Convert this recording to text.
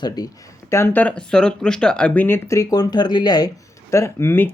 त्यानंतर सर्वोत्कृष्ट अभिनेत्री कोण ठरलेली आहे? तर.